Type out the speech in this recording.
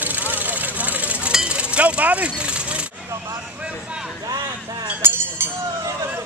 Go, Bobby.